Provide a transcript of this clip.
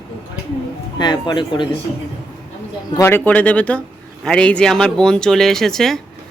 হ্যাঁ, পরে করে দেবে, ঘরে করে দেবে তো। আর এই যে আমার বোন চলে এসেছে।